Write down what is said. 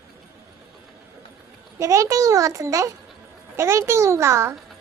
내가 1등인 것 같은데? 내가 1등인가?